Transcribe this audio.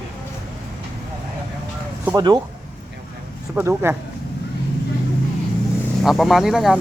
Super Duke Super Duke ไง อ่ะประมาณนี้แล้วกัน